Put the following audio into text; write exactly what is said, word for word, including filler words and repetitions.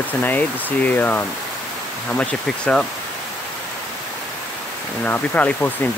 Tonight to see um, how much it picks up, and I'll be probably posting.